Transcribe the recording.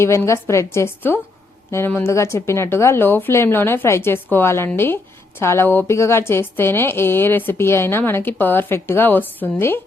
ఈవెన్గా స్ప్రెడ్ చేస్తూ నేను ముందుగా చెప్పినట్టుగా లో ఫ్లేమ్లోనే ఫ్రై చేసుకోవాలండి. చాలా ఓపికగా చేస్తేనే ఏ రెసిపీ అయినా మనకి పర్ఫెక్ట్గా వస్తుంది.